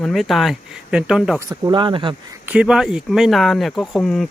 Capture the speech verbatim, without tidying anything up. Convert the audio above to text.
มันไม่ตาย เป็นต้นดอกซากุระนะครับ คิดว่าอีกไม่นานเนี่ยก็คง